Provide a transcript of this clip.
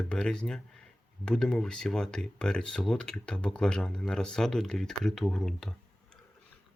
Березня. Будемо висівати перець солодкий та баклажани на розсаду для відкритого ґрунту.